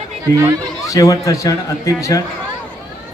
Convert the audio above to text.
ही शेवटचा क्षण, अंतिम क्षण.